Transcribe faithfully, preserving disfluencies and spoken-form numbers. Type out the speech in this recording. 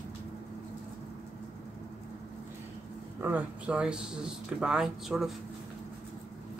Okay, so I guess this is goodbye, sort of.